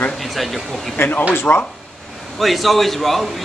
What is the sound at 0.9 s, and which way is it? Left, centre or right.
Speech, left.